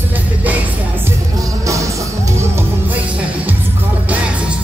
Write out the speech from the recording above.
Let the days pass, sitting home alone, sucking food up a placemat. Used to call it back.